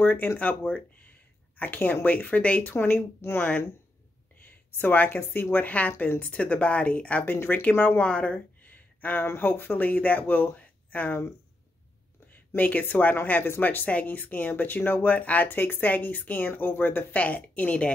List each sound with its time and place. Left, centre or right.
0.0 s speech: left
2.7 s speech: left
4.6 s speech: left
8.0 s speech: centre
12.3 s speech: left